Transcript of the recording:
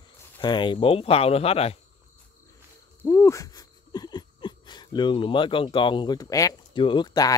2, 4 phao nữa hết rồi. Lương mới có con có chút ác chưa ướt tay.